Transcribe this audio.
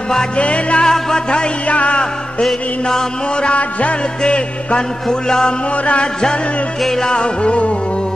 बाजेला बधैया, तेरी ना मोरा झलके कनफुला मोरा झलकेला हो।